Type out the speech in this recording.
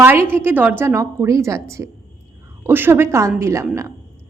বাইরে থেকে দরজা নক করেই যাচ্ছে। ওসবে কান দিলাম না।